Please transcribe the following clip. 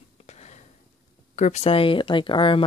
groups that I like are in